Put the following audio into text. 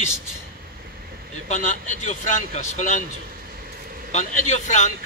List pana Edio Franka z Holandii. Pan Edio Frank.